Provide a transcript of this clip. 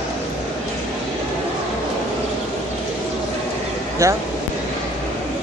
Ya.